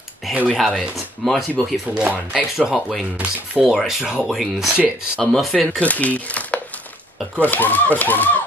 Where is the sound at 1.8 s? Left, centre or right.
Centre.